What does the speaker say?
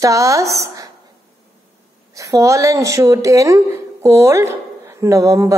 Stars fall and shoot in cold November.